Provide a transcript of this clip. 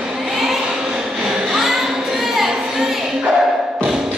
1, 2, 3.